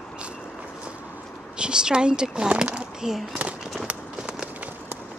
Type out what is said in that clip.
She's trying to climb up here.